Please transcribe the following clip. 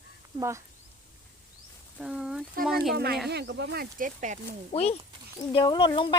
บ่ มองเห็นไหมเนี่ย แห้งก็ประมาณ 7-8 มื้อ อุ้ย เดี๋ยวหล่นลงไป